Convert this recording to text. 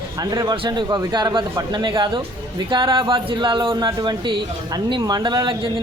100% ఒక వికారాబాద్ పట్టణమే కాదు, వికారాబాద్ జిల్లాలో ఉన్నటువంటి అన్ని మండలాలకు చెందిన.